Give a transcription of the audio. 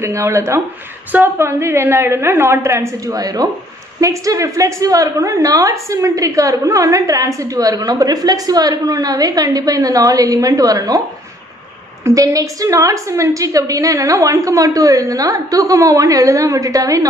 அவ்வளோதான். ஸோ அப்போ வந்து இது என்ன ஆகிடும்னா not transitive ஆயிரும். நெக்ஸ்ட் ரிஃப்ளெக்சிவாக இருக்கணும், நாட் சிமெட்ரிக்காக இருக்கணும், ஆனால் டிரான்சிட்டிவாக இருக்கணும். அப்போ ரிஃப்ளெக்சிவாக இருக்கணும்னாவே கண்டிப்பாக இந்த நாலு எலிமெண்ட் வரணும். Then next not symmetric அப்படின்னா என்னென்னா 1, 2 எழுதுனா 2, 1 எழுதாம விட்டுட்டாவே.